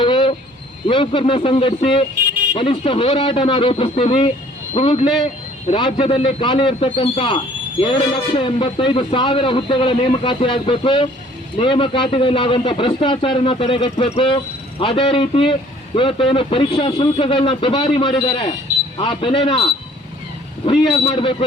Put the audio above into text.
ಯುವಕರನ್ನ ಸಂಘಟಿಸಿ ಬಲಿಷ್ಠ ಹೋರಾಟನ ರೂಪಿಸ್ತೀವಿ. ಕೂಡಲೇ ರಾಜ್ಯದಲ್ಲಿ ಖಾಲಿ ಇರ್ತಕ್ಕಂಥ 2,85,000 ಹುದ್ದೆಗಳ ನೇಮಕಾತಿ ಆಗಬೇಕು. ನೇಮಕಾತಿಗಳಾಗುವಂತ ಭ್ರಷ್ಟಾಚಾರನ ತಡೆಗಟ್ಟಬೇಕು. ಅದೇ ರೀತಿ ಇವತ್ತೇನು ಪರೀಕ್ಷಾ ಶುಲ್ಕಗಳನ್ನ ದುಬಾರಿ ಮಾಡಿದ್ದಾರೆ, ಆ ಬೆಲೆನ ಫ್ರೀಯಾಗಿ ಮಾಡಬೇಕು.